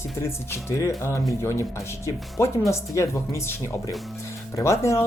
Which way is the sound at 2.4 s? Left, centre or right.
Left.